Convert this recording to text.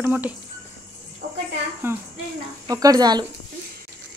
ముట్టి. ఒకటా? రెండా? ఒక్కటి చాలు.